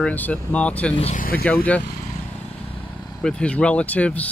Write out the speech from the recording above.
At Martin's Pagoda with his relatives.